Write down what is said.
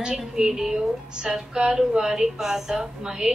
Music video Sarkaru Vaari Paata Mahesh.